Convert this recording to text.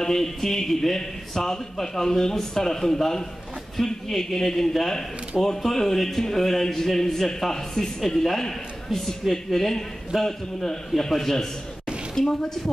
Ettiği gibi Sağlık Bakanlığımız tarafından Türkiye genelinde orta öğretim öğrencilerimize tahsis edilen bisikletlerin dağıtımını yapacağız. İmam Hatip.